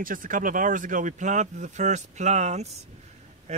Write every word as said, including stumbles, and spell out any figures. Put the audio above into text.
Just a couple of hours ago we planted the first plants.